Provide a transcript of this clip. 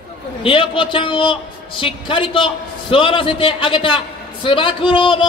ひよこちゃんをしっかりと座らせてあげたつば九郎。